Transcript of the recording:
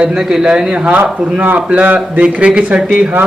प्रयत्न केला आहे आणि हा पूर्ण आपल्या देखरेखीसाठी हा.